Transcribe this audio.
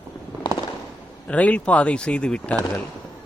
ரயில் பாதை செய்து விட்டார்கள்.